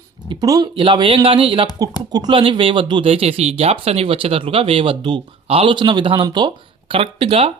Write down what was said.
ఇప్పుడు ఇలా వేయంగానే ఇలా కుట్లు అనేవి వేయవద్దు, దయచేసి ఈ గ్యాప్స్ అనేవి వచ్చేటట్లుగా వేయవద్దు. ఆలోచన విధానంతో కరెక్ట్గా.